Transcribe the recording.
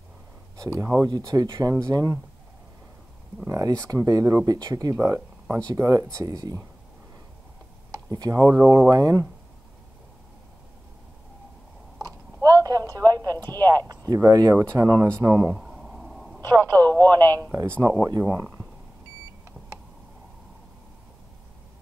So you hold your two trims in. Now this can be a little bit tricky, but once you got it, it's easy. If you hold it all the way in, Welcome to OpenTX. Your radio will turn on as normal. Throttle warning. That is not what you want.